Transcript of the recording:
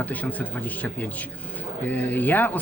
2025. Ja